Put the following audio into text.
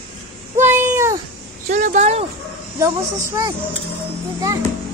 Wow! Solo baro. Double subscribe.